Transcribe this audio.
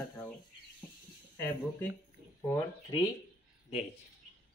था वो, a book for 3 days.